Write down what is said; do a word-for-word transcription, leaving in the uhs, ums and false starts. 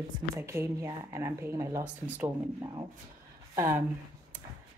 Since I came here, and I'm paying my last installment now. Um,